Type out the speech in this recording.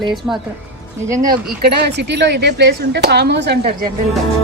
Place మాత్రం నిజంగా ఇక్కడ సిటీలో ఇదే ప్లేస్ ఉంటే ఫామ్ హౌస్ అంటారు జనరల్గా.